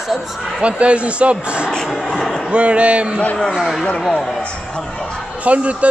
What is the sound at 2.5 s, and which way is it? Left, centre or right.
Speech, right.